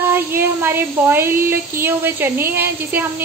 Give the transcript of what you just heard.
ये हमारे बॉईल किए हुए चने हैं जिसे हमने